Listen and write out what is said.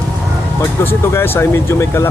Pagtos ito guys ay medyo may